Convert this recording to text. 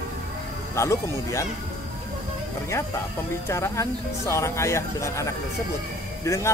Lalu kemudian ternyata pembicaraan seorang ayah dengan anak tersebut didengar.